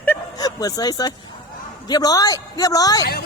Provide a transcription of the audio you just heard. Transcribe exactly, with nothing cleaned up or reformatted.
เปิดไซไซ เรียบร้อย เรียบร้อย